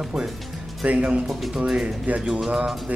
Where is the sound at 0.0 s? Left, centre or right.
Centre.